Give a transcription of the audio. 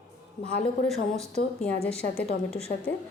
ভালো করে সমস্ত পেঁয়াজের সাথে টমেটোর সাথে।